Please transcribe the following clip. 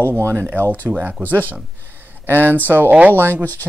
L1 and L2 acquisition. And so all language